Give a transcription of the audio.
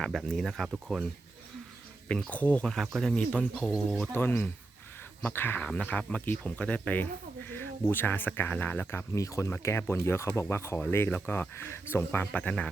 แบบนี้นะครับ ทุกคน เป็นโคกนะครับ ก็จะมีต้นโพต้น มะขามนะครับ เมื่อกี้ผมก็ได้ไป บูชาสกการะแล้วครับ มีคนมาแก้บนเยอะเขาบอกว่าขอเลขแล้วก็ส่งความปรารถนา